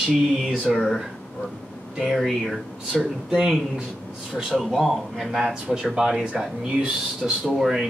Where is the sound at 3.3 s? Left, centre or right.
Centre.